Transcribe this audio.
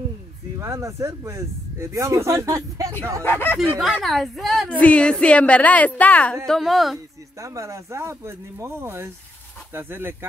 Si van a hacer, pues, digamos, si van a hacer. Sí, en verdad está, todo modo. Si está embarazada, pues ni modo, es hacerle caso.